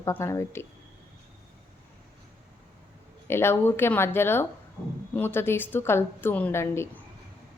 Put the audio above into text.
పక్కన పెట్టి. ఇలా ఊరికే మధ్యలో మూత తీస్తూ కలుపుతూ ఉండండి.